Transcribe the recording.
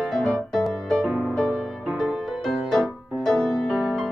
(no speech)